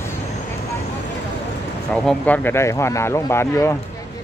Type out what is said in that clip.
เขาโฮมก้อนก็ได้ ฮอดหน้าโรงพยาบาลอยู่